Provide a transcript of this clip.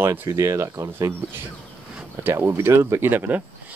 Flying through the air, that kind of thing, which I doubt we'll be doing, but you never know.